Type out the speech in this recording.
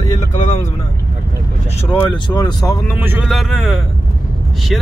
Ellikqal'adamiz mana. Chiroyli, chiroyli. Sog'indingmi shu yerlarni?